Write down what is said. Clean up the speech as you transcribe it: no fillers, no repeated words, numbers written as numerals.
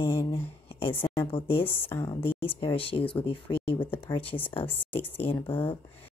example, these pair of shoes will be free with the purchase of 60 and above.